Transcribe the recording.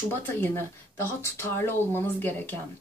Şubat ayını daha tutarlı olmanız gereken,